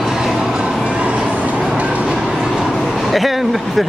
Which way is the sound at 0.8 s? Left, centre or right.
Right.